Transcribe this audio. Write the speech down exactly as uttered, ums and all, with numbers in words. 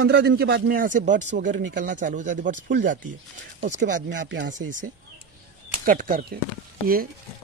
पंद्रह दिन के बाद में यहाँ से बड्स वगैरह निकलना चालू हो जाती है, बड्स फूल जाती है। उसके बाद में आप यहाँ से इसे कट करके ये।